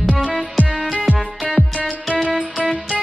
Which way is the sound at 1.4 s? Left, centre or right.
Centre.